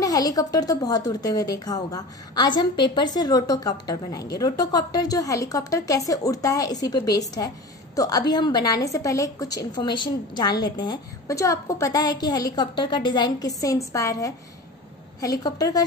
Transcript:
Helicopter तो बहुत उड़ते हुए देखा होगा। आज हम पेपर से रोटोकॉप्टर बनाएंगे। रोटोकॉप्टर जो हेलीकॉप्टर कैसे उड़ता है इसी पे बेस्ड है। तो अभी हम बनाने से पहले कुछ इन्फॉर्मेशन जान लेते हैं। बच्चों, आपको पता है कि हेलीकॉप्टर का डिज़ाइन किससे इंस्पायर है? हेलीकॉप्टर का